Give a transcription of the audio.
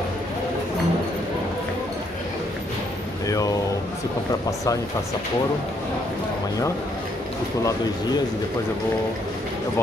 Eu preciso comprar passagem para Sapporo amanhã. Fico lá 2 dias e depois eu volto.